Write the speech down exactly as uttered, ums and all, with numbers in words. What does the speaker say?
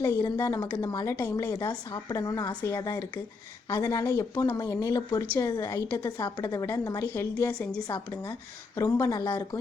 இருந்தால் நமக்கு இந்த மழை டைமில் எதாவது சாப்பிடணும்னு ஆசையாக தான் இருக்குது. அதனால் எப்போ நம்ம எண்ணெயில் பொரிச்ச ஐட்டத்தை சாப்பிட்றத விட இந்த மாதிரி ஹெல்த்தியாக செஞ்சு சாப்பிடுங்க, ரொம்ப நல்லாயிருக்கும்.